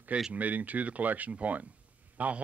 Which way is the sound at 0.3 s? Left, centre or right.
Right.